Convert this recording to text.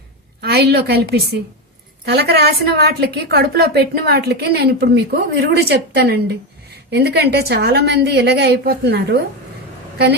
ఆయిల్లో కలిపేసి తలకు రాసిన వాటికి, కడుపులో పెట్టిన వాటికి నేను ఇప్పుడు మీకు విరుగుడు చెప్తానండి. ఎందుకంటే చాలా మంది ఇలాగే అయిపోతున్నారు. కానీ